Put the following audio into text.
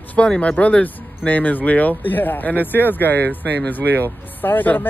It's funny, my brother's name is Leo. Yeah. And the sales guy's name is Leo. Sorry, I got to